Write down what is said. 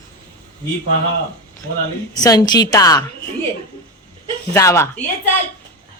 ही पहा, कोण आली? संचिता जावा. ये चल.